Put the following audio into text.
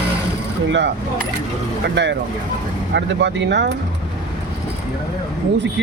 சரிங்களா? கட்டாயிரும். அடுத்து பார்த்தீங்கன்னா ஊசி.